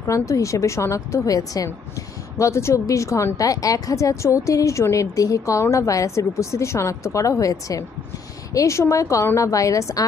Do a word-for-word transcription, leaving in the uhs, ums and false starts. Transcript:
আক্রান্ত হিসেবে শনাক্ত হয়েছেন। গত চব্বিশ ঘন্টায় এক হাজার চৌত্রিশ জনের দেহে করোনা ভাইরাসের উপস্থিতি শনাক্ত করা হয়েছে। এ সময় করোনা ভাইরাস।